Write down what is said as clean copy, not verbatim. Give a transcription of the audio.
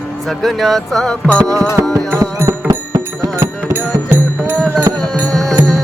जगण्याचा पाया, चालण्याचे बळ.